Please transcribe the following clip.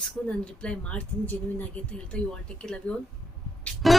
ನಾನು ರಿಪ್ಲೈ ಮಾಡ್ತೀನಿ ಜೆನ್ಯೂನ್ ಆಗಿ ಅಂತ ಹೇಳ್ತಾ, you all take care, love you all.